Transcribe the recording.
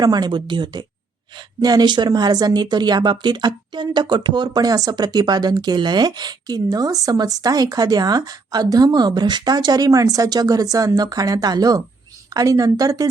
प्रमाणे बुद्धी होते. ज्ञानेश्वर महाराजांनी तर याबाबतीत अत्यंत कठोरपणे असं प्रतिपादन केलंय की न समजता एखाद्या अधम भ्रष्टाचारी माणसाच्या घरचं अन्न खाण्यात आलं आणि नंतर ते